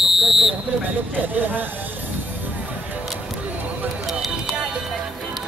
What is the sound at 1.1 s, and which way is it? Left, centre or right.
Speech, right.